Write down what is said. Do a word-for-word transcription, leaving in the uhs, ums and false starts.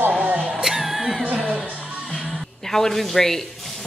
How would we rate?